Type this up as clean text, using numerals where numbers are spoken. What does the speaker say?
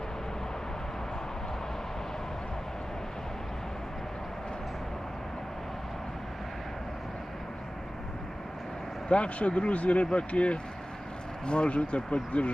Так що, друзі рибаки, можете підтримати.